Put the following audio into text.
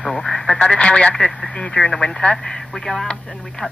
But that is how we access the sea during the winter. We go out and we cut.